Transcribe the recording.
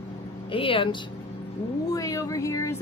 And way over here is